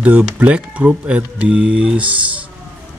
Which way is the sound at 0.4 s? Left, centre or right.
Right.